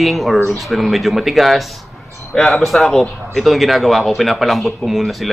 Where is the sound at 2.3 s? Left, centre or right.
Centre.